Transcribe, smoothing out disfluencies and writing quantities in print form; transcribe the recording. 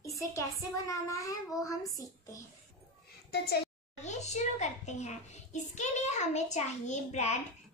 इसे कैसे बनाना है वो हम सीखते हैं। तो चलिए शुरू करते हैं। इसके लिए हमें चाहिए ब्रेड।